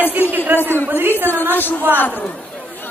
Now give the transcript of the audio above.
Настільки красивий. Подивіться на нашу ватру.